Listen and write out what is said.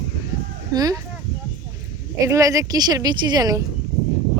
এগুলো যে কিসের বিচি জানি।